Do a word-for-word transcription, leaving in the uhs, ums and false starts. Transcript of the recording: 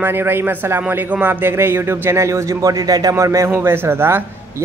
रहीम, अस्सलाम वालेकुम। आप देख रहे हैं YouTube channel used imported item और मैं हूं वैस रज़ा।